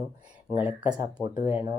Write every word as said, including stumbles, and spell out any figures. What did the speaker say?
നിങ്ങളൊക്കെ സപ്പോർട്ട് വേണം.